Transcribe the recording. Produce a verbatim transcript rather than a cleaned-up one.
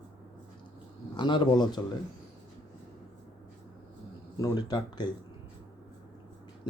আনার বলা চলে, মোটামুটি টাটকাই।